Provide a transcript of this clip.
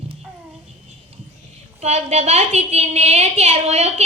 પગ દબાવતી હતી ને ત્યાં રોયો.